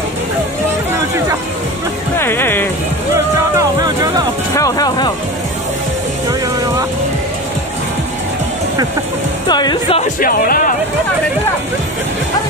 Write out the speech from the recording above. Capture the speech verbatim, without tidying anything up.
没有去叫，哎哎哎，没有交到，没有交到，还有还有还有，有有有吗？到底是杀小啦？没事。